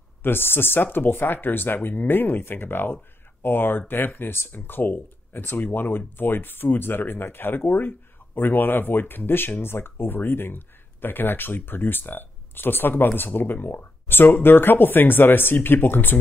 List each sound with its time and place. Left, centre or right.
0.2 s speech: left